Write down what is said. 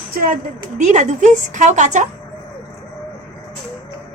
দিই না দু পিস খাও কাঁচা।